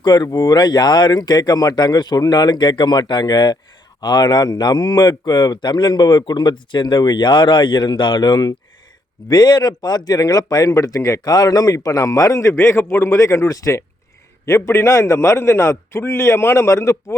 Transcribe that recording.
Cooker பூரா யாரும் கேட்க மாட்டாங்க, சொன்னாலும் கேட்க மாட்டாங்க. ஆனால் நம்ம தமிழன்பவர் குடும்பத்தை சேர்ந்தவங்க யாராக இருந்தாலும் வேறு பாத்திரங்களை பயன்படுத்துங்க. காரணம், இப்போ நான் மருந்து வேக போடும்போதே கண்டுபிடிச்சிட்டேன். எப்படின்னா, இந்த மருந்து நான் துல்லியமான மருந்து.